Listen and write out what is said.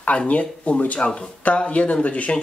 A nie umyć auto. Ta 1 do 10.